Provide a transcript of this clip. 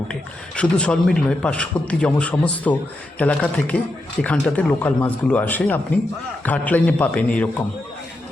উঠে। শুধু সলমিল নয়, পার্শ্ববর্তী সমস্ত এলাকা থেকে এখানটাতে লোকাল মাছগুলো আসে। আপনি ঘাট লাইনে পাবেন এরকম।